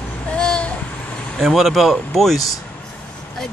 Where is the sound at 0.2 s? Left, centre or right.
Centre.